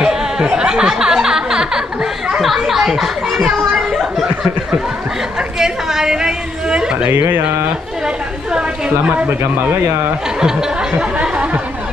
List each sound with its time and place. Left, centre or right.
0.0 s a child's voice: centre
5.6 s a sound: centre
7.1 s speech: right
11.1 s speech: right